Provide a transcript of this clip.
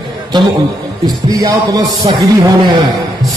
तुम स्त्री आओ, तुम्हें शक भी होने है।